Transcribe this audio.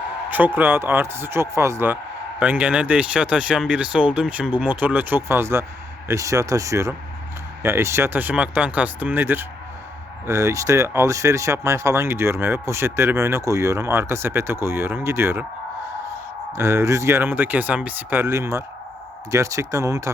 Çok rahat, artısı çok fazla. Ben genelde eşya taşıyan birisi olduğum için bu motorla çok fazla eşya taşıyorum. Ya eşya taşımaktan kastım nedir? İşte alışveriş yapmaya falan gidiyorum eve. Poşetlerimi öne koyuyorum. Arka sepete koyuyorum. Gidiyorum. Rüzgarımı da kesen bir siperliğim var. Gerçekten onu